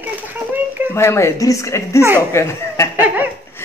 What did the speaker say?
Maya, maya, diriska, cid diriska u keen.